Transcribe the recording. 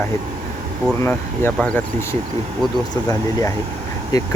आहेत. पूर्ण या भागातली शेती उद्ध्वस्त झालेली आहे. हे.